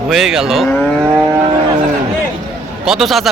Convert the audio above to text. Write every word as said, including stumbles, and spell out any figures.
হয়ে গেল। কত চাচা?